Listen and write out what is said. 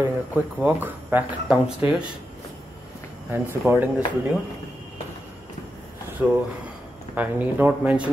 Doing a quick walk back downstairs and recording this video. So I need not mention.